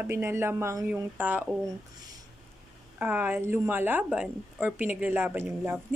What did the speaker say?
Na lamang yung taong lumalaban or pinaglalaban yung love.